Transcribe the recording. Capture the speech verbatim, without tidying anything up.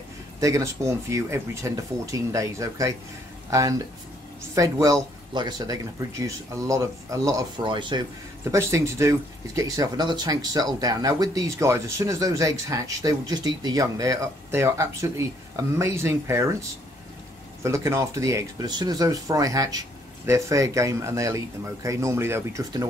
They're gonna spawn for you every ten to fourteen days, okay? And fed well, like I said, they're gonna produce a lot of a lot of fry. So the best thing to do is get yourself another tank settled down. Now with these guys, as soon as those eggs hatch, they will just eat the young. They are, they are absolutely amazing parents for looking after the eggs. But as soon as those fry hatch, they're fair game and they'll eat them, okay? Normally they'll be drifting away.